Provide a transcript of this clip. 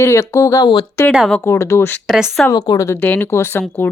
మీరు ఎక్కువగా ఒత్తిడి అవ్వకూడదు, స్ట్రెస్ అవ్వకూడదు దేనికోసం కూడా.